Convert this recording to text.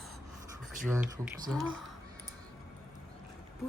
Çok güzel, çok güzel. Bu